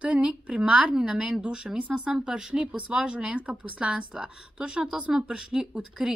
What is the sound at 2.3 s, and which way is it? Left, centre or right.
Speech, right.